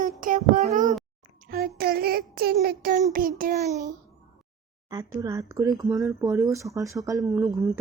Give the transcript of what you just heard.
উঠে পড়ো, আমি চলে যাচ্ছি নতুন ভিডিও নিয়ে। এত রাত করে ঘুমানোর পরেও সকাল সকাল মনু ঘুম।